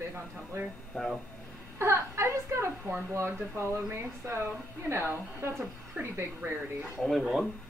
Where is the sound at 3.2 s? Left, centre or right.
Right.